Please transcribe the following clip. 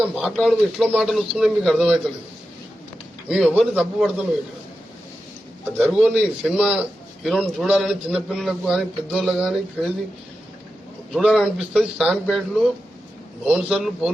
మాట్లాడు ఎట్లా మాటలు వస్తున్నాయి మీకు అర్థమవుతలేదు. మేము ఎవరిని తప్పు పడుతున్నాం ఇక్కడ. జరుగుని సినిమా హీరోని చూడాలని చిన్నపిల్లలకు కానీ పెద్దోళ్ళకు కానీ క్రేజీ చూడాలనిపిస్తుంది. శాంపేటలో బౌన్సర్లు.